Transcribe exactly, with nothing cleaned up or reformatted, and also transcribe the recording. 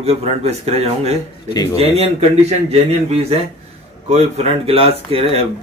के फ्रंट पे स्क्रैच होंगे, लेकिन genuine condition, genuine piece है। कोई फ्रंट ग्लास के।